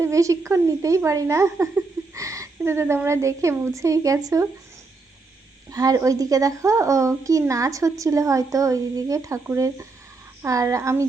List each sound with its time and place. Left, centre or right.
0.0 s speech: right
5.7 s speech: right